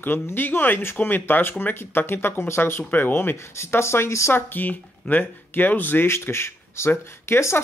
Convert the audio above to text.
Digam aí nos comentários como é que tá, quem tá começando a Super-Homem, se tá saindo isso aqui, né? Que é os extras, certo? Que essa